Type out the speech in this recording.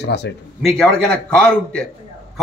మీకు ఎవరికైనా కారు ఉంటే.